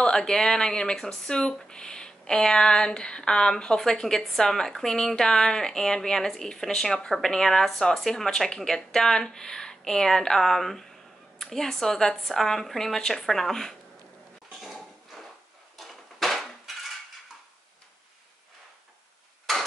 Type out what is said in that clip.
Again, I need to make some soup, and hopefully I can get some cleaning done, and Vienna's finishing up her banana, so I'll see how much I can get done. And yeah, so that's pretty much it for now.